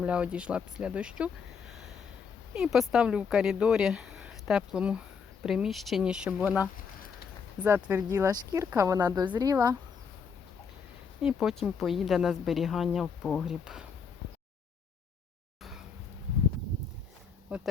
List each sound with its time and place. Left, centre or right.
0.0 s a woman's voice: centre
2.5 s a woman's voice: centre
11.2 s a woman's voice: centre
17.5 s a woman's voice: centre